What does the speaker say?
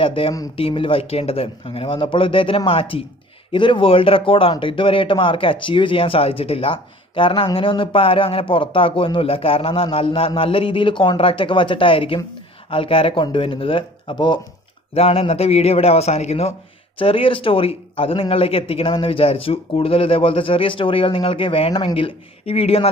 അദ്ദേഹം ടീമിൽ വയ്ക്കേണ്ടത്. അങ്ങനെ വന്നപ്പോൾ ഇദ്ദേഹത്തിനെ മാറ്റി. ഇതൊരു വേൾഡ് റെക്കോർഡാണ് കേട്ടോ. ഇതുവരെയായിട്ടും ആർക്കും അച്ചീവ് ചെയ്യാൻ സാധിച്ചിട്ടില്ല. കാരണം അങ്ങനെയൊന്നും ഇപ്പോൾ ആരും അങ്ങനെ പുറത്താക്കുകയൊന്നുമില്ല. കാരണം നല്ല നല്ല രീതിയിൽ കോൺട്രാക്റ്റൊക്കെ വച്ചിട്ടായിരിക്കും ആൾക്കാരെ കൊണ്ടുവരുന്നത്. അപ്പോൾ ഇതാണ് ഇന്നത്തെ വീഡിയോ, ഇവിടെ അവസാനിക്കുന്നു. ചെറിയൊരു സ്റ്റോറി അത് നിങ്ങളിലേക്ക് എത്തിക്കണമെന്ന് വിചാരിച്ചു. കൂടുതൽ ഇതേപോലത്തെ ചെറിയ സ്റ്റോറികൾ നിങ്ങൾക്ക് വേണമെങ്കിൽ ഈ വീഡിയോ.